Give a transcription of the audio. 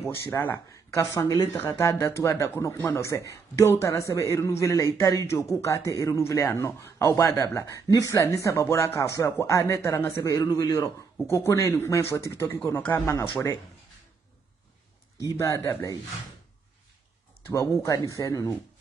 Bɔsira la ka fankelen ta ka taa datugu a da kɔnɔ kuma nɔfɛ. Dɔw taara sɛbɛn renouveler la, i taar'i jɔ ko k'a tɛ renouveler yan nɔ, aw b'a dabila. Ni fila ni saba bɔra k'a fɔ yan ko aa, ne taara n ka sɛbɛn renouveler yɔrɔ, u ko ko ne ye nin kuma in fɔ TikTok kɔnɔ k'a man ka fɔ dɛ, i b'a dabila yen. Tubabuw ka nin fɛn ninnu.